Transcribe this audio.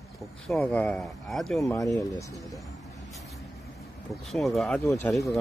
복숭아가 아주 많이 열렸습니다. 복숭아가 아주 잘 익어가.